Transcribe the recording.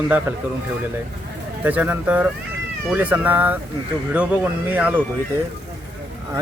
दाखल करून ठेवलेलं आहे. त्याच्यानंतर पोलिसांना तो व्हिडिओ बघून मी आलो होतो इथे.